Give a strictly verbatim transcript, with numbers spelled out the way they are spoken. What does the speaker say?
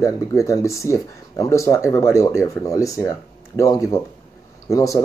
And be great and be safe. I'm just want everybody out there for now. Listen here. Don't give up. You know, so.